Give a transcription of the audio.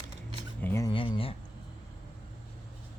อย่างเงี้ยอย่างเงี้ยอย่างเงี้ย